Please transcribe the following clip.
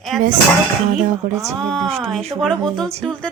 ব্যাস, খাওয়া দাওয়া করে ছেলের দুষ্টুমি শুরু এত বড় বোতল হয়ে গেছে। তুলতে।